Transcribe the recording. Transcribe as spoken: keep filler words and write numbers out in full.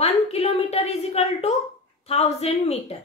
One kilometer is equal to thousand meter.